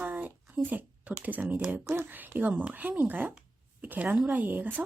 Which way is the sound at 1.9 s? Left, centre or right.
Right.